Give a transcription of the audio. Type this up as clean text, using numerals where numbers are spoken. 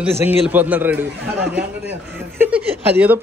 నిజంగా వెళ్ళిపోతున్నాడు రాడు. అదేదో.